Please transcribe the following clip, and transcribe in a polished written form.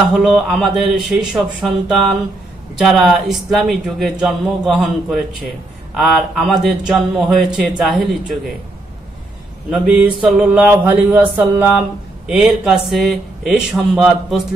হলো আমাদের সেই সব সন্তান যারা ইসলামী যুগে জন্মগ্রহণ করেছে, আর আমাদের জন্ম হয়েছে জাহেলি যুগে। নবী সাল্লাল্লাহু আলাইহি ওয়াসাল্লাম এর কাছে এই সংবাদ।